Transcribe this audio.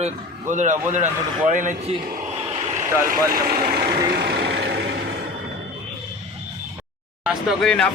ગોદડા બોદડા થોડું વાળી નાખી, ચાલ બાલ ને બધું મૂકી દઈએ. નાસ્તો કરીને.